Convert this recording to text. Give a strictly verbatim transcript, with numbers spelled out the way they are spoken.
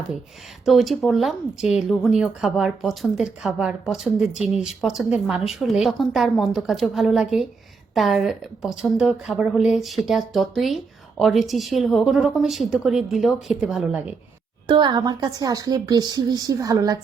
তো ওই যে বললাম যে লোভনীয় খাবার, পছন্দের খাবার, পছন্দের জিনিস, পছন্দের মানুষ হলে তখন তার মন্দ কাজও ভালো লাগে। তার পছন্দ খাবার হলে সেটা যতই অরুচিশীল হোক, কোনো রকমের সিদ্ধ করে দিলেও খেতে ভালো লাগে। তো আমার কাছে আসলে বেশি বেশি ভালো লাগছে।